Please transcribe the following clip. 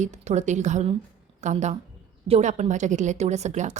थोडं तेल घालून कांदा, जेवढ्या आपण भाज्या घेतल्या आहेत तेवढ्या सगळ्या.